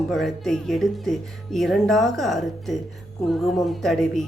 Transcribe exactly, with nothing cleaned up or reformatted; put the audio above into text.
பழத்தை எடுத்து இரண்டாக அறுத்து குங்குமம் தடவி.